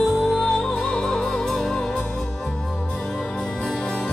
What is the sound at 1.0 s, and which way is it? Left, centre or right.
Music, centre.